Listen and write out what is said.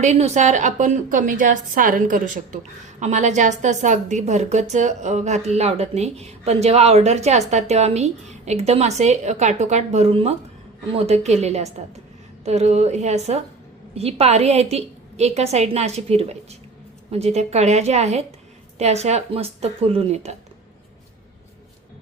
आवडीनुसार आपण कमी जास्त सारण करू शकतो. आम्हाला जास्त असं अगदी भरगच्च घातलेलं आवडत नाही, पण जेव्हा ऑर्डरचे असतात तेव्हा मी एकदम असे काटोकाट भरून मग मोदक केलेले असतात. तर हे असं ही पारी आहे ती एका साईडनं अशी फिरवायची, म्हणजे त्या कळ्या ज्या आहेत त्या अशा मस्त फुलून येतात.